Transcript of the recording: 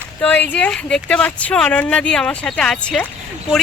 তো এই যে দেখতে পাচ্ছ অনন্যা দি আমার সাথে আছে।